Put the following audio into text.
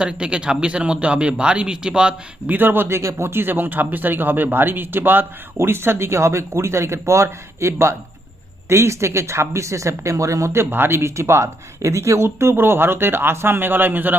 তারিখ থেকে 26-এর মধ্যে হবে ভারী বৃষ্টিপাত। বিদর্ভর দিকে 25 এবং 26 তারিখে হবে ভারী বৃষ্টিপাত। উড়িষ্যার দিকে হবে 20 তারিখের পর 23 থেকে 26শে সেপ্টেম্বরের মধ্যে ভারী বৃষ্টিপাত। এদিকে উত্তর পূর্ব ভারতের আসাম, মেঘালয়, মিজোরাম।